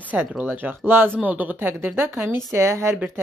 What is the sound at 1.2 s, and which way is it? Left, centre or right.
Speech, right.